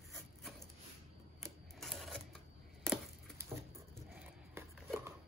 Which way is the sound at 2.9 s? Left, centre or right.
Centre.